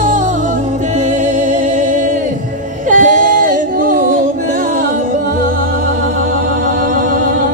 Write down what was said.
E non me.